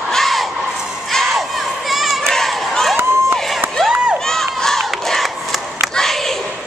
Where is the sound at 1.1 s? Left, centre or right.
Centre.